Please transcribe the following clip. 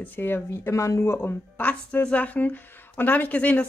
Jetzt hier ja wie immer nur um Bastelsachen. Und da habe ich gesehen, dass